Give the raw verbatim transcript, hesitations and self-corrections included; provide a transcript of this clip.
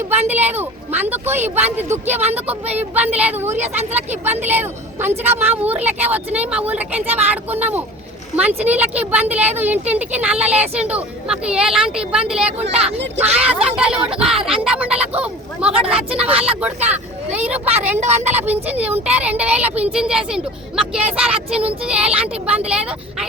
ఇబ్బంది లేదు, మందుకు ఇబ్బంది, దుక్కి మందుకు ఇబ్బంది లేదు, ఊరియా సంచులకు ఇబ్బంది లేదు. మంచిగా మా ఊర్లకే వచ్చినాయి, మా ఊర్లకేంచే వాడుకున్నాము. మంచినీళ్ళకి ఇబ్బంది లేదు, ఇంటింటికి నల్లలేసిండు. మాకు ఎలాంటి ఇబ్బంది లేకుండా మాయాసంటలు రెండముండలకు మొగడు చచ్చిన వాళ్ళకు గుడక వెయ్యి రూపాయలు రెండు వందల పింఛన్ ఉంటే రెండు వేల పింఛన్ చేసిండు. మాకు కేసీఆర్ వచ్చి నుంచి ఎలాంటి ఇబ్బంది లేదు.